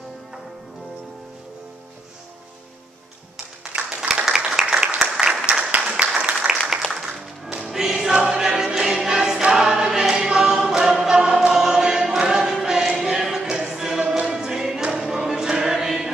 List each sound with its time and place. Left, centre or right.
3.7 s applause: right
4.1 s applause: centre
4.4 s a sound: centre
5.3 s applause: right
7.0 s music: centre
7.6 s choir: centre